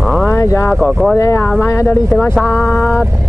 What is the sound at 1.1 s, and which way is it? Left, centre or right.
Speech, left.